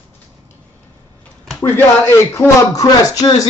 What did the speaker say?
We've got a Club Crest jersey.